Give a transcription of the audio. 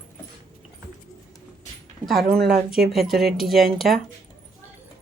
দারুণ লাগছে ভেতরের ডিজাইনটা।